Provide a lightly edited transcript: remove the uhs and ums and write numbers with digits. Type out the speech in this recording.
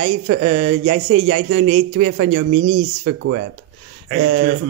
Jy sê jy het nou net twee van jou minis verkoop. Ek het twee van